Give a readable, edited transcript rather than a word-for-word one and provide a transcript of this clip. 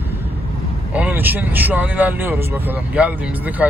Onun için şu an ilerliyoruz bakalım. Geldiğimizde.